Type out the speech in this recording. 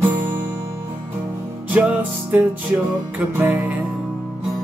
Just at your command.